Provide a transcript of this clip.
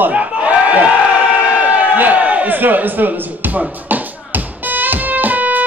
Yeah, let's do it, let's do it, let's do it. Come on.